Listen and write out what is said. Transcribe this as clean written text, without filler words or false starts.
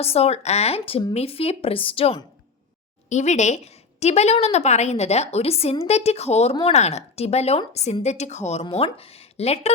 And mifepristone. ഇവിടെ ടിബലോൺ എന്ന് പറയുന്നത് ഒരു സിന്തറ്റിക് ഹോർമോൺ ആണ്. Tibolone synthetic hormone.